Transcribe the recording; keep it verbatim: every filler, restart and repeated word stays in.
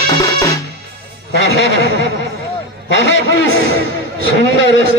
ଆହା ଆହା, କି ସୁନ୍ଦର।